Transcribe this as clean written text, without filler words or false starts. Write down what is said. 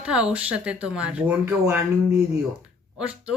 ওর সাথে তোমার। বোনকে ওয়ার্নিং দিয়ে দিও। ওর।